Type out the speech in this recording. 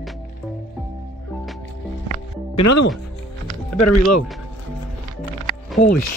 Another one. I better reload. Holy.